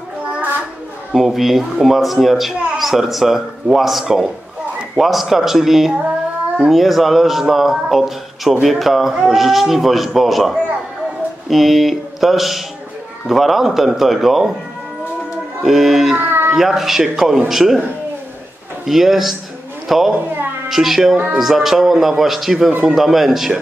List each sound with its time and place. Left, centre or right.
0.2 s a sound: right
1.1 s speech: centre
15.6 s speech: centre
16.2 s a sound: right
16.5 s speech: centre
18.9 s speech: centre